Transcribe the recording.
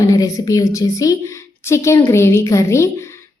మన రెసిపీ వచ్చేసి chicken gravy curry.